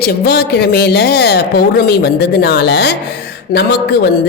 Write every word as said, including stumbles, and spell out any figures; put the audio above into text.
செவ்வாய்க்கிழமையில பௌர்ணமி வந்ததுனால நமக்கு வந்து.